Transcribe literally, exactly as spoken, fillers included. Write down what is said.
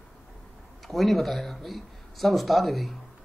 कोई नहीं बताएगा भाई, सब उस्ताद है भाई।